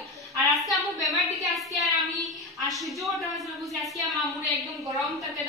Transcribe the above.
আর আজকে আম্মু বেমার দিকে আজকে আর আমি আর সহ্য করতে পারছি না, বুঝি আজকে আমার আম্মুরে একদম গরম তাতে।